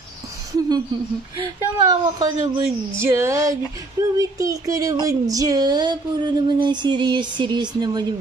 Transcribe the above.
Tumawa ka naman dyan. Ngumiti ka naman dyan. Puro naman ang serious-serious naman yung